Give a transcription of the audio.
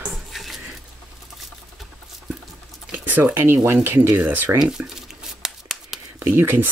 So anyone can do this, right? But you can